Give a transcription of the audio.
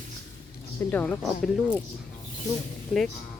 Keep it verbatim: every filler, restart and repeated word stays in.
เป็นดอกแล้วก็ออกเป็นลูก ลูกเล็ก